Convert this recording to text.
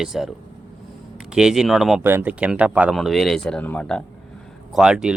వేశారు. కేజీ 130 అంటే కింటా 13,000 వేశారనమాట. క్వాలిటీలు.